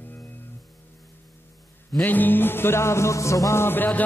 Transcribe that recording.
Není to dávno, co má brada.